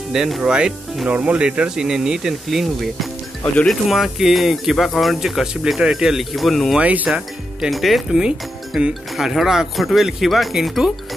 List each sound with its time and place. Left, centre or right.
0.4 s speech: centre
5.5 s speech: centre
6.8 s speech: right
7.1 s speech: centre
8.2 s speech: centre
9.1 s speech: centre